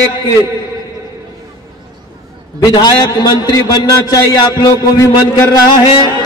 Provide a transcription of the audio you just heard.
एक विधायक मंत्री बनना चाहिए, आप लोगों को भी मन कर रहा है।